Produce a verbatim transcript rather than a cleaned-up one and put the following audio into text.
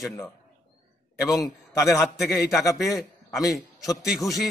জন্য এবং তাদের হাত থেকে এই টাকা পেয়ে আমি সত্যিই খুশি।